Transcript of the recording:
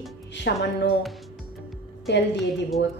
সামান্য তেল দিয়ে দিব।